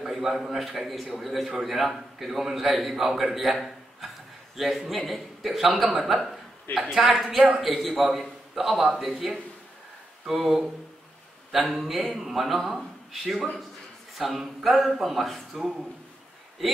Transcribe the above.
परिवार को नष्ट करके इसे जगह छोड़ देना कि देखो मैंने उसका एक ही भाव कर दिया, ये नहीं, तो सम का मतलब अच्छा अर्थ भी है और एक ही भाव भी है। तो अब आप देखिए, तो तन्मे मनः शिव संकल्पमस्तु।